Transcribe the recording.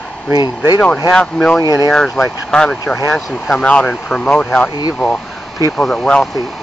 I mean, they don't have millionaires like Scarlett Johansson come out and promote how evil people that wealthy.